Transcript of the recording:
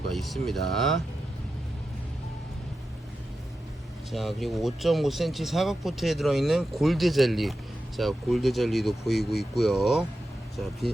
있습니다. 자, 그리고 5.5cm 사각포트에 들어있는 골드젤리. 자, 골드젤리도 보이고 있고요. 자,